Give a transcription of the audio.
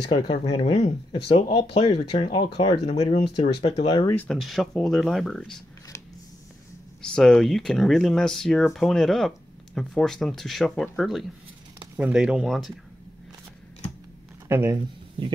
Discard a card from hand or waiting room. If so, all players return all cards in the waiting rooms to their respective libraries, then shuffle their libraries. So you can really mess your opponent up and force them to shuffle early when they don't want to. And then you